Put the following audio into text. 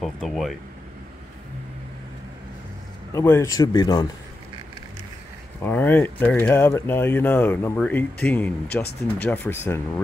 Of the white. The way it should be done. All right, there you have it. Now you know. Number 18, Justin Jefferson.